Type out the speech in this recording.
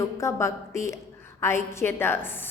యొక్క భక్తి, ఐక్యత.